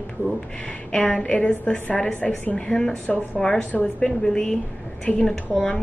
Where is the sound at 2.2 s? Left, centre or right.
Centre.